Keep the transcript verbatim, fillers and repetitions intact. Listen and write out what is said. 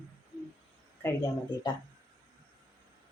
കഴുകിയാൽ മതി കേട്ടോ.